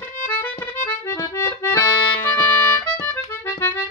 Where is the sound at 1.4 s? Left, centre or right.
Left.